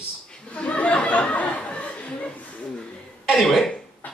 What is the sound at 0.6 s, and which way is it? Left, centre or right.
Chatter, left.